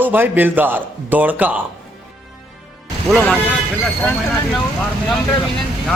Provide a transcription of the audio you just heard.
ભાઈ બેલદાર, ધોળકા. બોલો. નમ્ર વિનંતી.